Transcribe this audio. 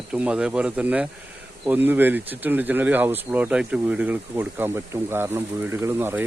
പറ്റും. അതേപോലെ തന്നെ ഒന്ന് വലിച്ചിട്ടുണ്ടെങ്കിൽ ഹൗസ് പ്ലോട്ടായിട്ട് വീടുകൾക്ക് കൊടുക്കാൻ പറ്റും. കാരണം വീടുകൾ നിറയെ.